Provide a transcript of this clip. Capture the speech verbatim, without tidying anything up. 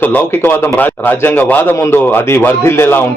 లౌకికవాదం, రాజ్యాంగవాదం ఉందో అది వర్ధిల్లేలా.